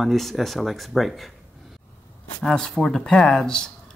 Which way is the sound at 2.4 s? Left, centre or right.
Centre.